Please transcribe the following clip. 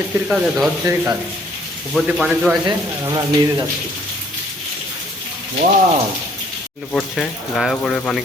মিস্ত্রির কাজ, ধরছে কাজ। উপর দিয়ে পানি দেওয়া আছে আর আমরা নিয়ে যাচ্ছি। ওয়াও, পড়ছে, গায়েও পড়বে পানি।